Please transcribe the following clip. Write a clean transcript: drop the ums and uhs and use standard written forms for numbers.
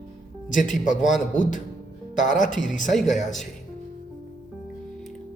જેથી ભગવાન બુદ્ધ તારાથી રિસાઈ ગયા છે.